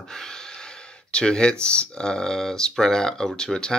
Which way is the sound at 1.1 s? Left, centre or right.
Left.